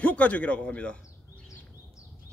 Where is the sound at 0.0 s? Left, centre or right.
Centre.